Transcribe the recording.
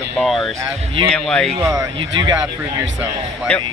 Bars. You do gotta prove yourself. Like, Yep.